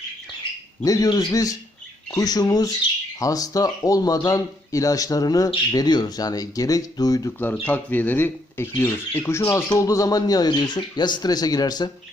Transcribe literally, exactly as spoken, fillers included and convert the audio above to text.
Ne diyoruz biz? Kuşumuz hasta olmadan ilaçlarını veriyoruz. Yani gerek duydukları takviyeleri ekliyoruz. E kuşun hasta olduğu zaman niye ayırıyorsun? Ya strese girerse?